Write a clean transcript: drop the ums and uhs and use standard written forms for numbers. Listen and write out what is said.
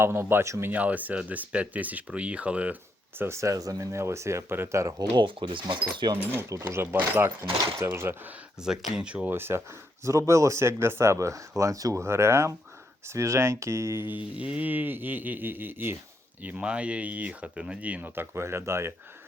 Бачу, мінялися, десь 5 тисяч проїхали. Це все замінилося, я перетер головку, десь маслосйомні. Ну, тут уже бардак, тому що це вже закінчувалося. Зробилося як для себе. Ланцюг ГРМ свіженький і має їхати. Надійно так виглядає.